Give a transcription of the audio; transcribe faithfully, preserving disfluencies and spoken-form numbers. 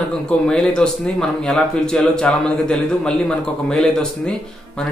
ఇంకో మెయిల్ అయితే వస్తుంది. మనం ఎలా ఫిల్ చేయాలో చాలా మందికి తెలియదు. మళ్ళీ మనకు ఒక మెయిల్ అయితే వస్తుంది. మనం.